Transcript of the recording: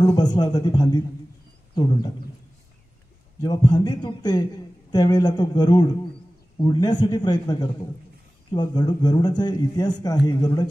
गरुड बसला होता ती फांदी तोडून टाकली. जेव्हा फांदी तुटते त्यावेळेला तो गरुड उडण्यासाठी प्रयत्न करतो किंवा गरुडाचा इतिहास काय आहे, गरुडाची.